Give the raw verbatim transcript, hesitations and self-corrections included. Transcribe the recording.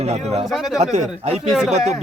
ಅತ್ತೆ I P C ಮತ್ತು.